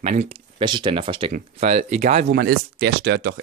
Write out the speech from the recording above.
Meinen Wäscheständer verstecken. Weil egal wo man ist, der stört doch.